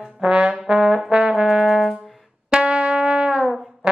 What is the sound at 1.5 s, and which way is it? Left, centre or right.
Brass instrument, centre.